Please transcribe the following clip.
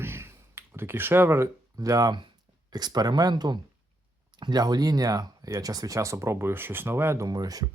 Отакий шевер для експерименту, для гоління. Я час від часу пробую щось нове, думаю, що.